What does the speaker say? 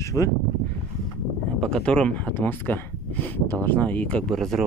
Швы, по которым отмостка должна и как бы разрываться.